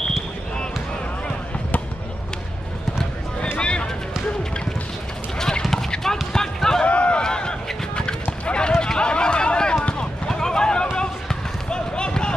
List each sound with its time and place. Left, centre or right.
3.5 s a sound: left
5.4 s clip-clop: centre
6.3 s run: centre
6.9 s a sound: left
7.2 s run: left
9.8 s basketball bounce: left